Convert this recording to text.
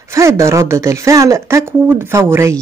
فإن ردة الفعل تكون فورية.